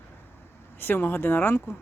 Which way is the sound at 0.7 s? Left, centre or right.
Left.